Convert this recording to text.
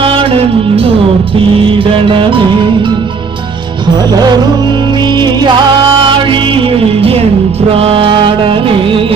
അലറും നീ ആഴിയിൽ എൻ പ്രാണനേ.